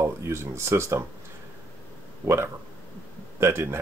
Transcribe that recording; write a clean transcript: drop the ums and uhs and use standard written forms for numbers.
Using the system. Whatever. That didn't